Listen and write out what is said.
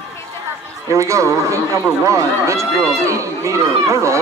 Here we go, heat number 1, Midget Girls 80-meter hurdle.